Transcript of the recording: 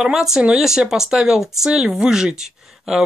Информации, но я себе поставил цель выжить.